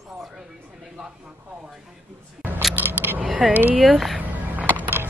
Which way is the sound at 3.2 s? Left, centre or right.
Right.